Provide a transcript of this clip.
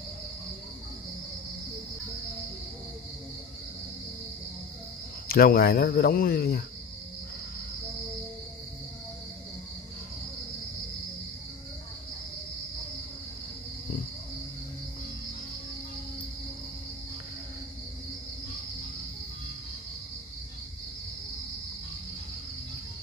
Lâu ngày nó đóng nha.